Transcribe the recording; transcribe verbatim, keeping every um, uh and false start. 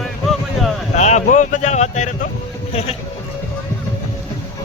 બહુ મજા આવે. હા, બહુ મજા આવે અત્યારે તો.